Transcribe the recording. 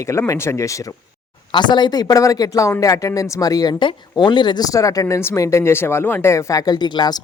Mention చేసారు. అసలైతే ఇప్పటివరకు ఎట్లా ఉండే అటెండెన్స్ మరి అంటే only register attendance maintain చేసేవాళ్ళు. అంటే ఫ్యాకల్టీ క్లాస్.